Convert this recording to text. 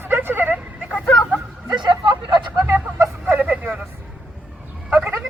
Dilekçelerin dikkate alınıp bize şeffaf bir açıklama yapılmasını talep ediyoruz. Akademik